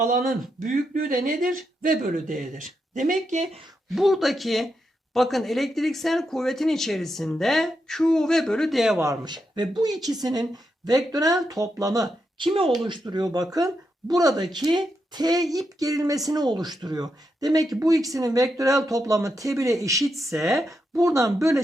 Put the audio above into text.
Alanın büyüklüğü de nedir? V bölü D'dir. Demek ki buradaki bakın elektriksel kuvvetin içerisinde QV bölü D varmış. Ve bu ikisinin vektörel toplamı kimi oluşturuyor bakın? Buradaki T ip gerilmesini oluşturuyor. Demek ki bu ikisinin vektörel toplamı T1'e eşitse buradan böyle.